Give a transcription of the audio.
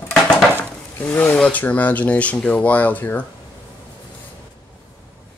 You can really let your imagination go wild here.